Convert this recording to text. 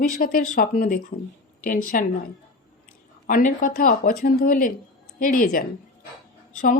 ভবিষ্যতের স্বপ্ন দেখুন, টেনশন নয়। অন্যের কথা অপছন্দ হলে এড়িয়ে যান।